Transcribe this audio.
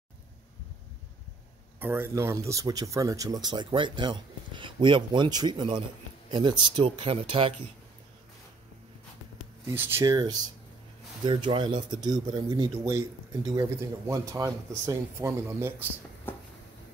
All right, Norm, this is what your furniture looks like right now. We have one treatment on it, and it's still kind of tacky. These chairs, they're dry enough to do, but we need to wait and do everything at one time with the same formula mix.